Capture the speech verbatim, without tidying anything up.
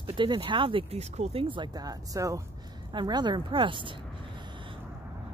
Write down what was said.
But they didn't have like, these cool things like that. So I'm rather impressed.